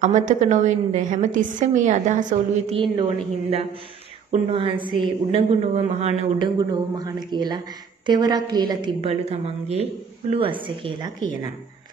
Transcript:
අමතක නොවෙන්න හැමතිස්සෙම මේ අදහස ඔළුවේ තියෙන්න ඕන හින්දා උන්වහන්සේ උඩඟු නොව මහණ, උඩඟු නොව මහණ කියලා තෙවරක් ලියලා තිබ්බලු තමන්ගේ උළුවස්සේ කියලා කියනවා.